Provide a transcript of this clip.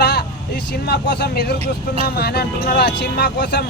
ఈ సినిమా కోసం ఎదురు చూస్తున్నాం అని అంటున్నారు. ఆ సినిమా కోసం.